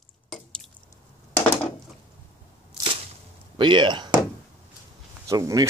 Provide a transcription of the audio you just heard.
But yeah. So